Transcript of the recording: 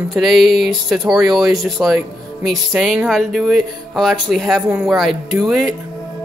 Today's tutorial is just like me saying how to do it. I'll actually have one where I do it.